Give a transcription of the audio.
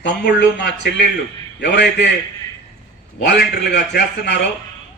తమ్ముళ్ళు, నా చెల్లెళ్ళు ఎవరైతే వాలంటీర్లుగా చేస్తున్నారో.